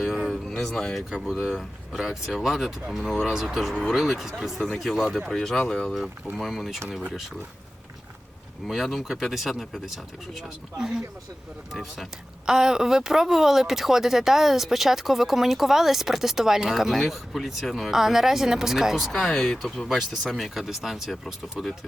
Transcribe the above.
Я не знаю, яка буде реакція влади. Тобто минулого разу теж говорили, якісь представники влади приїжджали, але, по-моєму, нічого не вирішили. Моя думка 50 на 50, якщо чесно. І все. А ви пробували підходити, та спочатку ви комунікували з протестувальниками? А до них поліція, ну, якби, наразі не пускає. Не пускає, і тобто, бачите самі, яка дистанція, просто ходити.